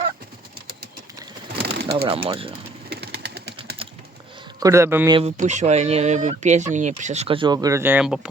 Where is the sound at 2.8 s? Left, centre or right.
Right.